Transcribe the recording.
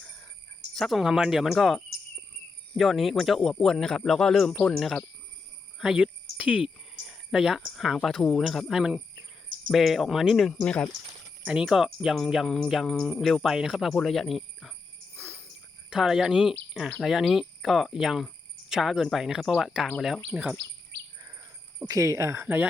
สัก2-3 วันเดี๋ยวมันก็ ยอดนี้มันจะอวบอ้วนนะครับ เราก็เริ่มพ่นนะครับ ให้ยึดที่ ระยะหางปลาทูนะครับ ให้มัน เบออกมานิดนึงนะครับ อันนี้ก็ยังเร็วไปนะครับถ้าพ่นระยะนี้ ถ้าระยะนี้ระยะนี้ก็ยังช้าเกินไปนะครับ เพราะว่ากลางไปแล้วนะครับ โอเคระยะ